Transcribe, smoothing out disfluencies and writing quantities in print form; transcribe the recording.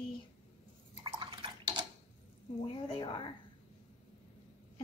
Where they are.